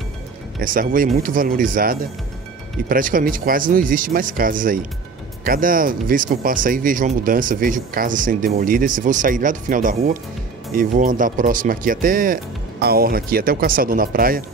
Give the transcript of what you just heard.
Essa rua é muito valorizada e praticamente quase não existe mais casas aí. Cada vez que eu passo aí vejo uma mudança, vejo casas sendo demolidas. Eu vou sair lá do final da rua e vou andar próximo aqui até a orla aqui, até o calçadão da praia.